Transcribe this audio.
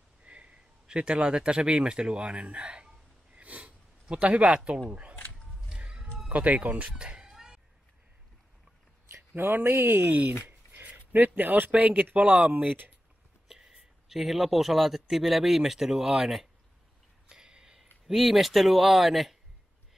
Sitten laitetaan se viimeistelyaine näin. Mutta hyvä tullut. Kotikonsti. No niin. Nyt ne olisi penkit valmiit. Siihen lopussa laitettiin vielä viimeistelyaine. Viimeistelyaine.